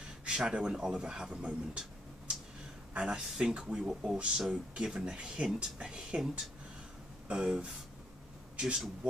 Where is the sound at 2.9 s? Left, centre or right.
Centre.